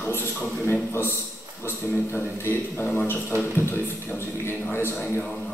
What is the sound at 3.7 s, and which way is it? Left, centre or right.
A man's voice, left.